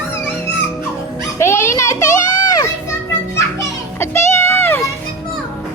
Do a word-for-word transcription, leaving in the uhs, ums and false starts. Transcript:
Teya, yun na, Teya! Sobrang laki! Althea!